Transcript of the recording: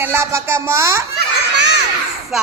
எல்லா பக்கமும்.